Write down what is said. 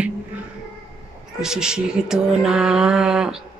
Kusoo sheegi doonaa.